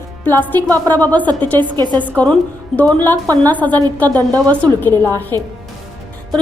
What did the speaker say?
Plastic वापराबाबत 47 cases करून 2,50,000 इतका दंड वसूल केलेला आहे. तर.